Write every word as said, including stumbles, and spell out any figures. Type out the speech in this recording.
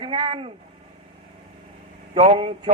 ทีมงาน จงโช